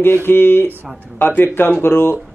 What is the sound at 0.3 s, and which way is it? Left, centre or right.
Speech, left.